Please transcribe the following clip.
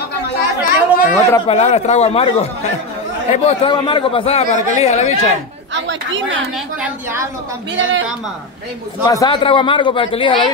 En otras palabras, trago amargo. Es vos, trago amargo pasada para que elija la bicha. Agua esquina. Al diablo también, cama. Pasada trago amargo para que elija la bicha.